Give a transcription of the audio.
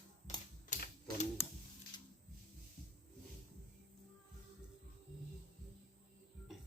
ป่น